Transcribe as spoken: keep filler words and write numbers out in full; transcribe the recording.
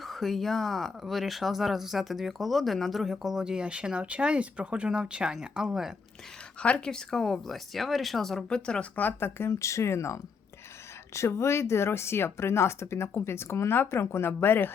Я вирішила зараз взяти дві колоди. На другій колоді я ще навчаюсь, проходжу навчання. Але Харківська область, я вирішила зробити розклад таким чином. Чи вийде Росія при наступі на Куп'янському напрямку на берег?